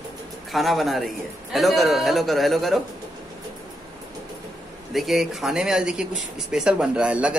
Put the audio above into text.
खाना बना रही है। हेलो करो, हेलो करो, हेलो करो। देखिए खाने में आज देखिए कुछ स्पेशल बन रहा है, लग।